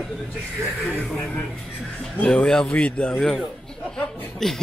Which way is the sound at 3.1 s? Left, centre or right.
Centre.